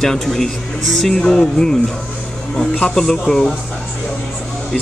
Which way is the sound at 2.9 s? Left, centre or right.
Centre.